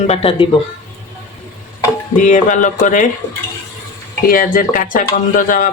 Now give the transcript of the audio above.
বাটা দিব, দিয়ে ভালো করে পেঁয়াজের কাঁচা গন্ধ যাওয়া।